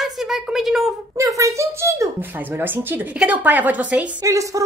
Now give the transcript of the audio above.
Você vai comer de novo. Não faz sentido. Não faz o menor sentido. E cadê o pai e a avó de vocês? Eles foram